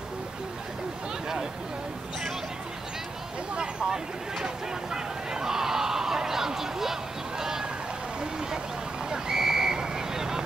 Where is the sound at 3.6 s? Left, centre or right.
Right.